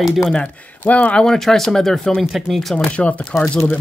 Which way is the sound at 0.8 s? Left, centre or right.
Left.